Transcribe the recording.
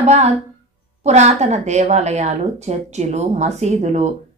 హైదరాబాద్ పురాతన దేవాలయాలు, చర్చిలు, మసీదులు,